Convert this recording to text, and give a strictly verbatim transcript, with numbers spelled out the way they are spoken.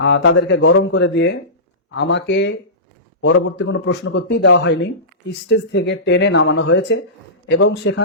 তাদেরকে গরম করে দিয়ে আমাকে পরবর্তী কোনো প্রশ্ন করতেই দেওয়া হয়নি, স্টেজ থেকে টেনে নামানো হয়েছে এবং সেখান।